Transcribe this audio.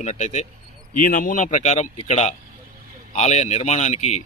ఉన్నట్టయితే ఈ నమూనా ప్రకారం ఇక్కడ ఆలయ నిర్మాణానికి.